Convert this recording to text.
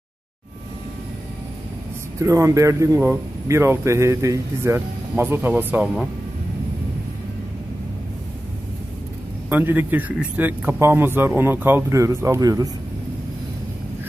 Citroen Berlingo 1.6 HDI dizel mazot havası alma. Öncelikle şu üstte kapağımız var, onu kaldırıyoruz, alıyoruz.